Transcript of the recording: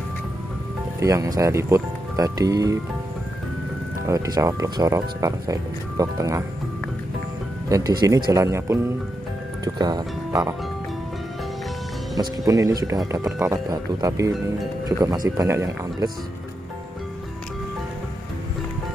Jadi yang saya liput tadi di sawah Blok Sorok, sekarang saya di Blok Tengah. Dan di sini jalannya pun juga parah. Meskipun ini sudah ada tertata batu, tapi ini juga masih banyak yang ambles.